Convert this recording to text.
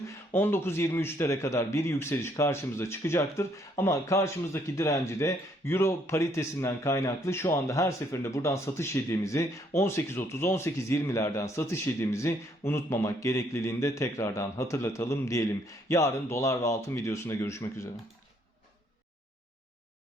19.23'lere kadar bir yükseliş karşımıza çıkacaktır. Ama karşımızdaki direnci de Euro paritesinden kaynaklı şu anda her seferinde buradan satış yediğimizi, 18.30-18.20'lerden satış yediğimizi unutmamak gerekliliğinde tekrardan hatırlatalım diyelim. Yarın dolar ve altın videosunda görüşmek üzere.